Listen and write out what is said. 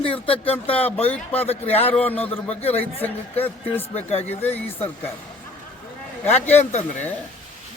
ಇರ್ತಕ್ಕಂಥ ಭಯೋತ್ಪಾದಕರು ಯಾರು ಅನ್ನೋದ್ರ ಬಗ್ಗೆ ರೈತ ಸಂಘಕ್ಕೆ ತಿಳಿಸ್ಬೇಕಾಗಿದೆ ಈ ಸರ್ಕಾರ. ಯಾಕೆ ಅಂತಂದರೆ,